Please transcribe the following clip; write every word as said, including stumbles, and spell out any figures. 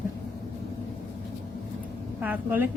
ปลาตัวเล็ก